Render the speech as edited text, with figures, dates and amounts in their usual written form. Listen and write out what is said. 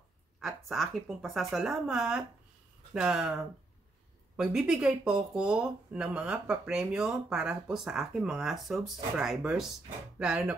At sa aking pong pasasalamat na magbibigay po ko ng mga papremyo para po sa aking mga subscribers, lalo na.